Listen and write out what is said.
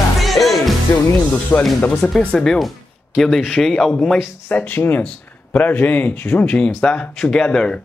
Ei, seu lindo, sua linda, você percebeu que eu deixei algumas setinhas pra gente, juntinhos, tá? Together.